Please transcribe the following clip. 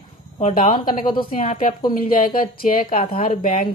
और डाउन करने के बाद दोस्तों यहाँ पे आपको मिल जाएगा चेक आधार बैंक।